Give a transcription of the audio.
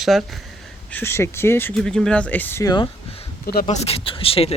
Şu şekil. Çünkü bir gün biraz esiyor. Bu da basket şeyleri.